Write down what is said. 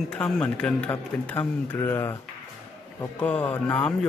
ถ้ำเหมือนกันครับ เป็นถ้ำเกลือ แล้วก็น้ำ